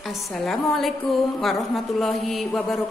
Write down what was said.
Assalamualaikum warahmatullahi wabarakatuh.